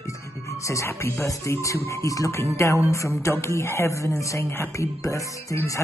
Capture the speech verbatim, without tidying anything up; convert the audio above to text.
It, it says happy birthday to, he's looking down from doggy heaven and saying happy birthday.